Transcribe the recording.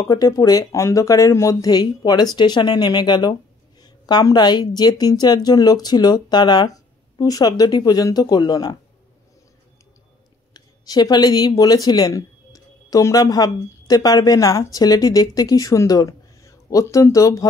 পকেটে পুরে অন্ধকারের মধ্যেই পরের স্টেশনে নেমে গেল। কামরায় যে তিন চারজন লোক ছিল তারা টু শব্দটি পর্যন্ত করল না। শেফালিদি বলেছিলেন, তোমরা ভাবতে পারবে না ছেলেটি দেখতে কি সুন্দর, অত্যন্ত।